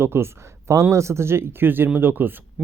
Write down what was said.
9, fanlı ısıtıcı 229.